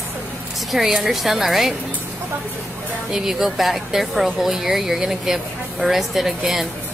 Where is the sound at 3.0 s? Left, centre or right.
Centre.